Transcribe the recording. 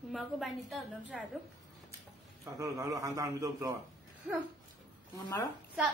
ꯃꯃꯥ ꯏꯕꯥꯅꯤ ꯇꯞ ꯇꯞ ꯆꯥꯏ ꯑꯗꯨꯝ꯫ ꯆꯥꯁꯜꯂꯣ, ꯆꯥꯁꯜꯂꯣ, ꯍꯥꯟ ꯇꯥꯟꯕꯤꯗꯣ ꯇꯧ꯫ ꯉꯝꯃꯔꯣꯏ꯫ ꯆꯥꯛ꯫